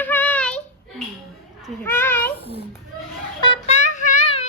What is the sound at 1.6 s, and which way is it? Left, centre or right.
Children playing, centre.